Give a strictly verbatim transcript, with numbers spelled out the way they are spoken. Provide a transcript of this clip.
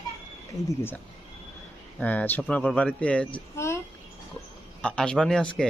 এইদিকে যা। হ্যাঁ, স্বপ্নাপার বাড়িতে আসবানি আজকে?